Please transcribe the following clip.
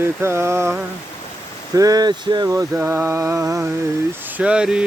Тече вода із чарів.